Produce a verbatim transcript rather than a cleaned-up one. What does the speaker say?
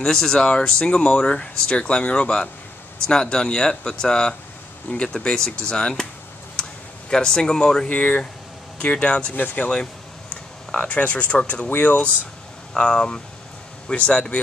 This is our single motor stair climbing robot. It's not done yet, but uh, you can get the basic design. Got a single motor here, geared down significantly, uh, transfers torque to the wheels. Um, we decided to be